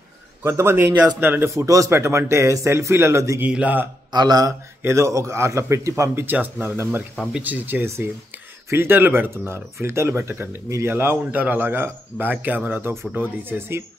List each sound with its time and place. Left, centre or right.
0.4 s a man's voice: right
1.5 s a man's voice: right
3.3 s a man's voice: centre
4.1 s speech: right
4.8 s a man's voice: right
6.2 s a man's voice: right